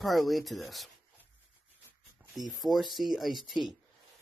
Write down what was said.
Probably relate to this. The 4C iced tea.